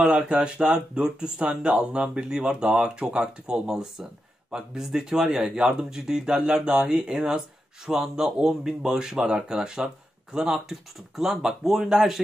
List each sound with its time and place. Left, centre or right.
0.2 s speech: centre